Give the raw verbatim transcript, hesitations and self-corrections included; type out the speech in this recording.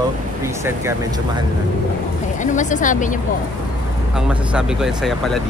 Recent kaya medyo mahal na. Okay, ano masasabi niyo po? Ang masasabi ko, ang saya pala.